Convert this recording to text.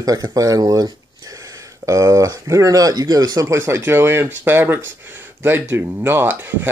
If I can find one. Believe it or not, you go to someplace like Joann's Fabrics, they do not